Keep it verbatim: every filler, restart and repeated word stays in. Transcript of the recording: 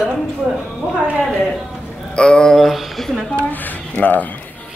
Let me put, what I had it? Uh, It's in the car? Nah.